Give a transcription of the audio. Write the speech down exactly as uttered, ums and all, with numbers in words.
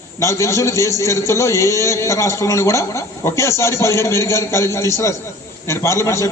నాకు తెలిసిన దేశ చరిత్రలో ఏ ఒక్క రాష్ట్రంలోని కూడా ఒకేసారి పదిహేడు మెడికల్ కాలేజీలు తీసుకురారు. నేను పార్లమెంట్.